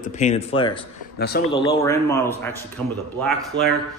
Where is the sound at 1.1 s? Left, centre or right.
Left.